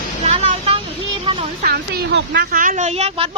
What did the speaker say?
ร้านเราตั้งอยู่ที่ถนน 346 นะคะ เลยแยกวัด